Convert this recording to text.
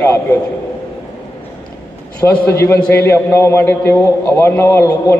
આપ્યો છે. સ્વસ્થ જીવનશૈલી અપનાવવા માટે તેઓ અવારનવાર લોકો.